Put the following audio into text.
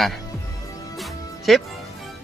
Sip.